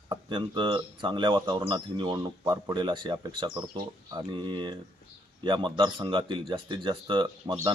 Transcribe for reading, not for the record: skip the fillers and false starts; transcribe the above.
अत्यंत चांगल्या वातावरणात ही निवडणूक पार पडेल अशी अपेक्षा करतो आणि या मतदारसंघातील जास्तीत जास्त मतदान.